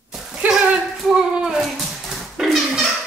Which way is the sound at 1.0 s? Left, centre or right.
Centre.